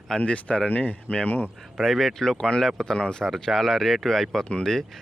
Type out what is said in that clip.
అందిస్తారని మేము ప్రైవేట్లో కొనలేకపోతున్నాం సార్. చాలా రేటు అయిపోతుంది.